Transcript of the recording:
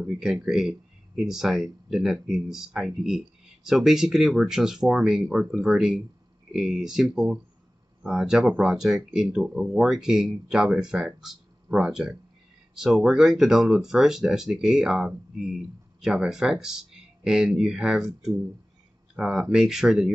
We can create inside the NetBeans IDE. So basically, we're transforming or converting a simple Java project into a working JavaFX project. So we're going to download first the SDK of the JavaFX, and you have to make sure that you